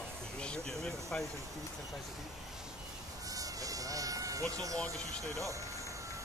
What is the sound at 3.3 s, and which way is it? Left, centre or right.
Vehicle, right.